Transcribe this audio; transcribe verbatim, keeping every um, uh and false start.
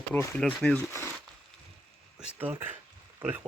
Профіля знизу. Ось так. Прихват.